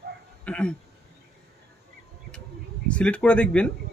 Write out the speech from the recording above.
Select করে দেখবেন।